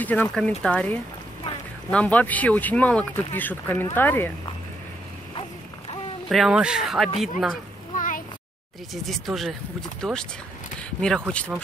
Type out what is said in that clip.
Пишите нам комментарии. Нам вообще очень мало кто пишет комментарии. Прям аж обидно. Смотрите, здесь тоже будет дождь. Мира хочет вам